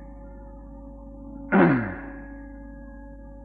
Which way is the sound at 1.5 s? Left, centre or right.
Centre.